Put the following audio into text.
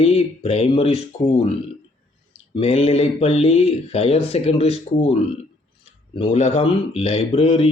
Primary school, மேல்நிலைப்பள்ளி higher secondary school, நூலகம் library.